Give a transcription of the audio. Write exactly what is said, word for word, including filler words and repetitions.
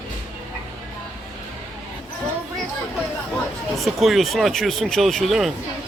Buraya su koyuyorsun. Su koyuyorsun, açıyorsun, çalışıyor, değil mi?